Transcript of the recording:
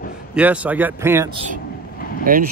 Yes, I got pants and